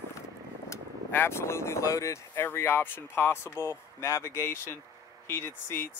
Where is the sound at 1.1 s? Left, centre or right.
Left.